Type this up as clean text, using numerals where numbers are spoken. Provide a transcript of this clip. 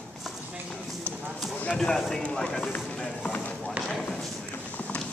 I'm gonna do that thing like I did with Ben where I'm gonna watch it eventually.